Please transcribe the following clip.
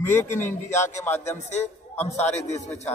Make in India के माध्यम से हम सारे देश में छा।